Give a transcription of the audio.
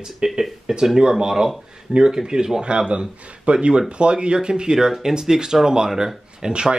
It's a newer model. Newer computers won't have them. But you would plug your computer into the external monitor and try